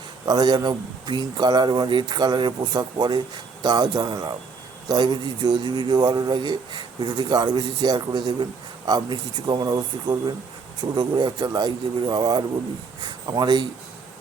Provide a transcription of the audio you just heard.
তারা যেন pink colour বা রেড কালারের পোশাক পরে, তা জানালাম। তাই বলছি, যদি ভিডিও ভালো লাগে ভিডিওটিকে আরও বেশি শেয়ার করে দেবেন। আপনি কিছু কমেন্ট অবশ্যই করবেন, ছোটো করে একটা লাইক দেবেন। আবার বলি, আমার এই।